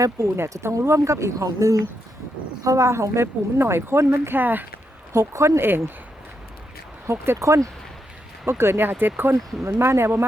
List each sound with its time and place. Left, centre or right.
0.3 s speech: right
5.1 s speech: right
7.3 s speech: right